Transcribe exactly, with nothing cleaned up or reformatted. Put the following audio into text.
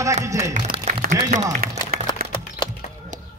की जय, जय जोहार।